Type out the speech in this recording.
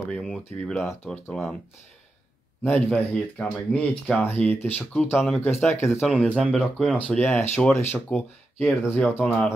A multivibrátor talán. 47K meg 4K7, és akkor utána, amikor ezt elkezdi tanulni az ember, akkor jön az, hogy E sor, és akkor kérdezi a tanár,